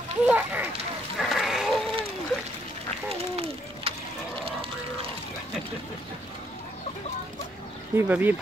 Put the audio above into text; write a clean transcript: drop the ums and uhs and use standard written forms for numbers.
بيبا بيبا.